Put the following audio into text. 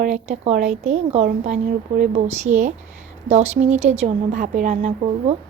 একটা কড়াইতে গরম পানির উপরে বসিয়ে 10 মিনিটের জন্য ভাপে রান্না করব।